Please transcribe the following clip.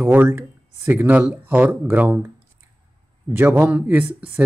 Volt, signal और ground. जब हम इस